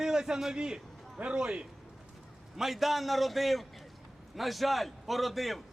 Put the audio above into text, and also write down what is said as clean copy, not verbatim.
Народилися нові герої. Майдан народив, на жаль, породив.